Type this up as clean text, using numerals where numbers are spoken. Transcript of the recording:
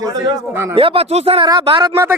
ఏపా చూస్తున్నారా? భారత్ మాత.